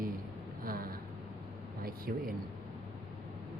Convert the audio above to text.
R Y Q N.